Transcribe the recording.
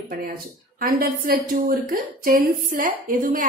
பண்ணியாச்சு. ஹண்ட்ரட்ஸ்ல 2 இருக்கு, டென்ஸ்ல எதுவுமே.